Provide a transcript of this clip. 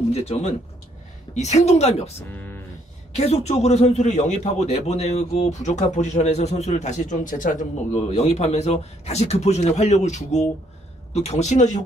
문제점은 이 생동감이 없어. 계속적으로 선수를 영입하고 내보내고 부족한 포지션에서 선수를 다시 좀 재차 좀 영입하면서 다시 그 포지션에 활력을 주고 또 경시너지.